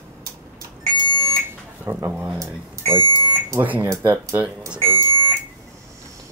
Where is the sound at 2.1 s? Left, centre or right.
Right.